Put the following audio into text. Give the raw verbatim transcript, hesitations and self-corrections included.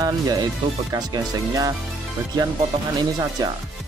yaitu bekas casingnya bagian potongan ini saja.